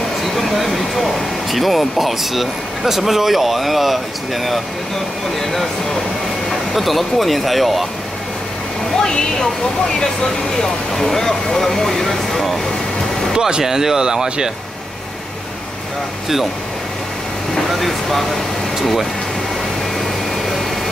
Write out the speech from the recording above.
急冻的没做。急冻的不好吃。那什么时候有啊？那个之前那个。那个过年的时候。要等到过年才有啊。有墨鱼，有活墨鱼的时候就会有。有那个活的墨鱼的时候。哦。多少钱这个兰花蟹？这种。那68块。这么贵？